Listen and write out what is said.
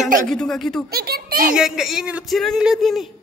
Enggak gitu, enggak gitu. Iya, enggak ini loh, Cirani lihat ini.